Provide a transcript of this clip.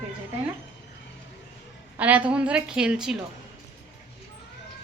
হয়ে যায়, তাই না? আর এতক্ষণ ধরে খেলছিল।